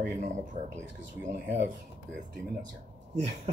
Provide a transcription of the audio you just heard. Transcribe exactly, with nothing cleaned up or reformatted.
Your normal prayer, please, because we only have fifty minutes here. Yeah.